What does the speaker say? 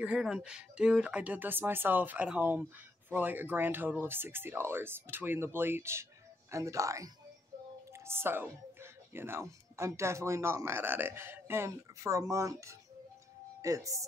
Your hair done. Dude, I did this myself at home for like a grand total of $60 between the bleach and the dye. So, you know, I'm definitely not mad at it. And for a month, it's